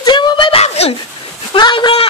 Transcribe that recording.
Bye bye. Bye bye.